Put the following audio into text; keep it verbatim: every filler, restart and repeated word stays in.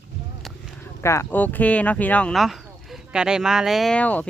ก็โอเคเนาะพี่น้องเนาะ ก็ได้มาแล้ว.